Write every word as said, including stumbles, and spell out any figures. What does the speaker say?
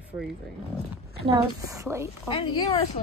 Freezing. And I was asleep. And you were asleep.